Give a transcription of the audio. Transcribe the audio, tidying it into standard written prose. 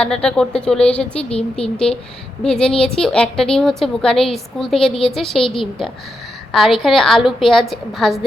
রান্নাটা করতে চলে এসেছি। ডিম তিনটে ভেজে নিয়েছি। একটা ডিম হচ্ছে বুকানের স্কুল থেকে দিয়েছে সেই ডিমটা। আর এখানে আলু পেঁয়াজ ভাজতে।